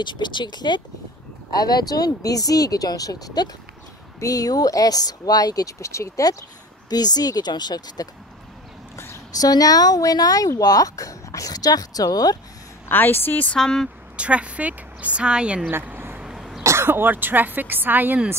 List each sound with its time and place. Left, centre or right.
0.0 s speech: left
1.5 s speech: left
6.9 s speech: left
8.9 s a sound: left
9.4 s speech: left
12.8 s a woman's voice: left
13.6 s speech: centre
14.1 s speech: centre
15.7 s a sound: right
16.2 s throat clearing: centre
16.6 s speech: right